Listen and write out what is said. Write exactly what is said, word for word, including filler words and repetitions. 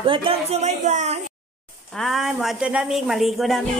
Welcome to my vlog. Ay, mo ato nami, maligo nami.